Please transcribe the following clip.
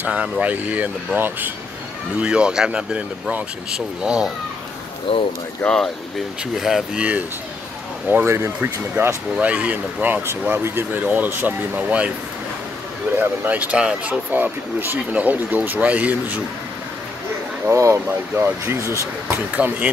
Time right here in the Bronx, New York. I have not been in the Bronx in so long. Oh my God, it's been 2.5 years. Already been preaching the gospel right here in the Bronx. So while we get ready to all of a sudden, me and my wife, we're gonna have a nice time. So far, people receiving the Holy Ghost right here in the zoo. Oh my God, Jesus can come in.